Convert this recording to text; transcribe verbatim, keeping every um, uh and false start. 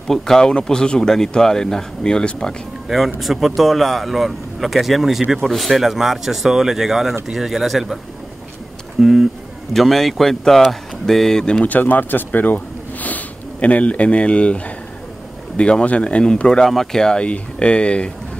Cada uno puso su granito de arena, mío les pague. León, ¿supo todo la, lo, lo que hacía el municipio por usted, las marchas, todo, le llegaba las noticias allá a la selva? Mm, yo me di cuenta de, de muchas marchas, pero en el, en el, digamos, en, en un programa que hay eh,